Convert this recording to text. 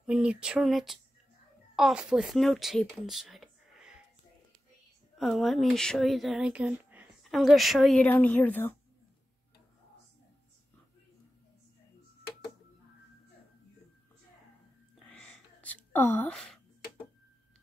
When you turn it off with no tape inside. Oh, let me show you that again. I'm going to show you down here though. It's off.